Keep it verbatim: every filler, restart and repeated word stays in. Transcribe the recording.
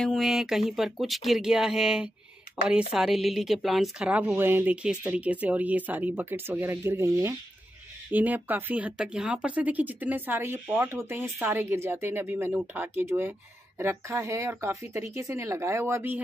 हुए हैं, कहीं पर कुछ गिर गया है और ये सारे लिली के प्लांट्स ख़राब हुए हैं, देखिए इस तरीके से। और ये सारी बकेट्स वगैरह गिर गई हैं। इन्हें अब काफ़ी हद तक यहाँ पर से देखिए जितने सारे ये पॉट होते हैं ये सारे गिर जाते हैं। इन्हें अभी मैंने उठा के जो है रखा है और काफ़ी तरीके से इन्हें लगाया हुआ भी है।